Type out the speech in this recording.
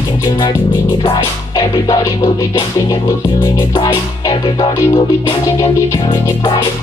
Tonight, doing it right. Everybody will be dancing and we're feeling it right. Everybody will be dancing and be doing it right.